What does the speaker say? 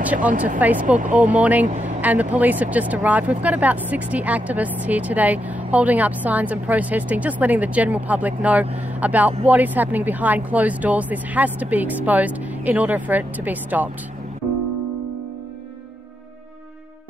Onto Facebook all morning, and the police have just arrived. We've got about 60 activists here today holding up signs and protesting, just letting the general public know about what is happening behind closed doors. This has to be exposed in order for it to be stopped.